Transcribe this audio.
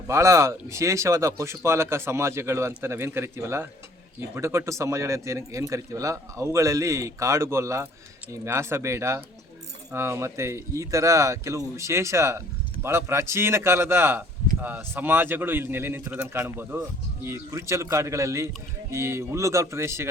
ಭಾಳ ವಿಶೇಷವಾದ ಪಶುಪಾಲಕ ಸಮಾಜಗಳು ಅಂತ ನಾವೇನು ಕರಿತೀವಲ್ಲ, ಈ ಬುಡಕಟ್ಟು ಸಮಾಜಗಳು ಅಂತ ಏನು ಕರಿತೀವಲ್ಲ, ಅವುಗಳಲ್ಲಿ ಕಾಡುಗೊಲ್ಲ, ಈ ಮ್ಯಾಸಬೇಡ, ಮತ್ತು ಈ ಥರ ಕೆಲವು ವಿಶೇಷ ಭಾಳ ಪ್ರಾಚೀನ ಕಾಲದ ಸಮಾಜಗಳು ಇಲ್ಲಿ ನೆಲೆ ನಿಂತಿರೋದನ್ನು ಕಾಣ್ಬೋದು. ಈ ಕುರುಚಲು ಕಾಡುಗಳಲ್ಲಿ, ಈ ಹುಲ್ಲುಗಾವಲು ಪ್ರದೇಶಗಳಲ್ಲಿ.